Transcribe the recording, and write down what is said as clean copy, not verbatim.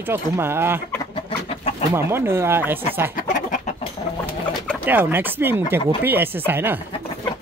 Cho kuv mam muab nws exercise. Tej zaum next week mus ces kuv pib exercise na.